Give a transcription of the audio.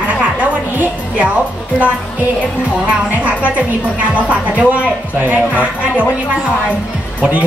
นะคะแล้ววันนี้เดี๋ยวรอน AF ของเรานะคะ ก็จะมีผลงานมาฝากกันด้วย ใช่แล้วครับ นะคะเดี๋ยววันนี้มาทำอะไร วันนี้